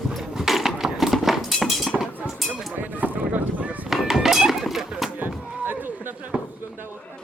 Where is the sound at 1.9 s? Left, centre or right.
Right.